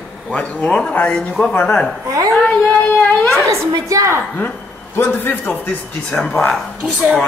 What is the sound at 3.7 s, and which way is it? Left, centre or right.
Speech, right.